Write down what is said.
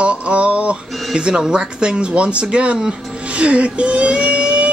Uh-oh. He's gonna wreck things once again.